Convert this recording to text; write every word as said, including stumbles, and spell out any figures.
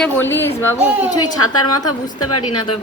বলিস বাবু, কিছুই ছাতার মাথা বুঝতে পারি না তোর।